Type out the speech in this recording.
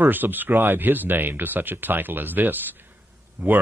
Subscribe his name to such a title as this.